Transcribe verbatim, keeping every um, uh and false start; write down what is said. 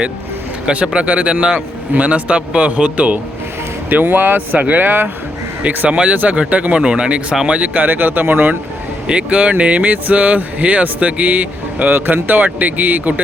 कशा प्रकारे त्यांना मनस्ताप होतो, तेव्हा सगळ्या एक समाजाचा घटक म्हणून आणि एक सामाजिक कार्यकर्ता म्हणून एक नेहमीच हे असतं की अ, खंत वाटते की कुठे.